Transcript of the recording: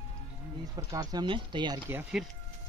इस प्रकार से हमने तैयार किया। फिर।